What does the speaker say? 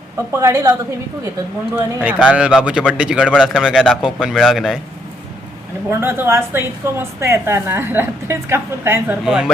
पप्पा गाडी लावतात, हे विकू घेतात बोंडू आणि आणि काल बाबूच्या बड्डेची गडबड असल्यामुळे काय दाखवूक पण मिळाक नाही. आणि बोंडवाचा वास तर इतकं मस्त येता ना, रात्रीच कापून काय सारखं. मुंबई.